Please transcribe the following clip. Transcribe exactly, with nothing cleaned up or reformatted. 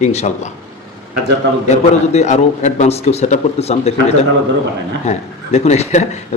ইনশাল্লাহ। সাজ্জাদ তালুকদার। এরপরে যদি আরও অ্যাডভান্স কেউ সেট আপ করতে চান, দেখুন এটা। সাজ্জাদ তালুকদারও পাঠায় না? হ্যাঁ, দেখুন এটা।